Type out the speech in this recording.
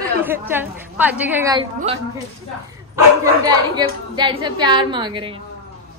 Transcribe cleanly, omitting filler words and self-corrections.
चल भज गए गाइस, डैडी से प्यार मांग रहे हैं।